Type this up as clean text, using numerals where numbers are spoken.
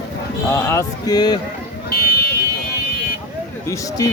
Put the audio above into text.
আজকে বৃষ্টির।